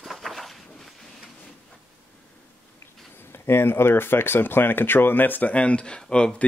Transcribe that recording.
And other effects on Planet Control. And that's the end of